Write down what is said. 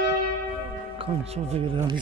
Końcowej realizacji.